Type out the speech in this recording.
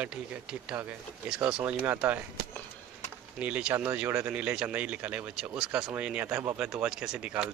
ठीक है, ठीक ठाक है। इसका तो समझ में आता है, नीले चांदा जोड़े तो नीले चांदा ही निकाले बच्चा, उसका समझ नहीं आता है बाप रे दो आज कैसे निकाल।